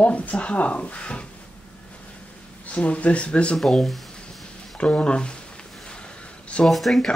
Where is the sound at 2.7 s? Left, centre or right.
Left.